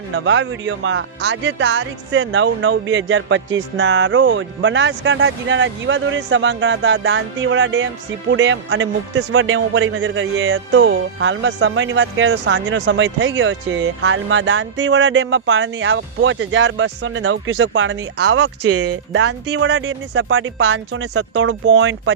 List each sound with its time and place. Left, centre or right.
0.1 s a man's voice: right
19.2 s a man's voice: right